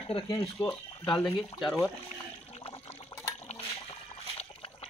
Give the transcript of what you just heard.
रखे हैं, इसको डाल देंगे चारों ओर।